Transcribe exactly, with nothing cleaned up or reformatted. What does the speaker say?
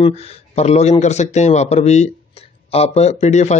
पर लॉगिन कर सकते हैं, वहाँ पर भी आप P D F.